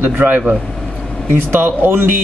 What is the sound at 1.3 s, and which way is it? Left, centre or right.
Speech, right.